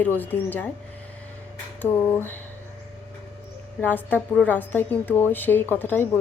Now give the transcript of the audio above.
রোজ দিন যায়। তো পুরো রাস্তায় কিন্তু ও সেই কথাটাই।